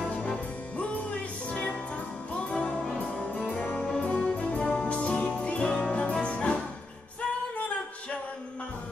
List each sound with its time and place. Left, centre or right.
0.7 s music: left